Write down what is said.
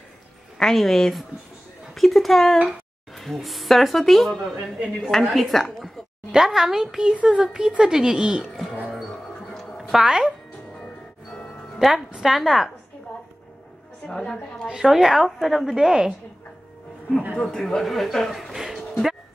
Anyways, pizza time. Saraswati and pizza. Dad, how many pieces of pizza did you eat? 5? Dad, stand up. Show your outfit of the day.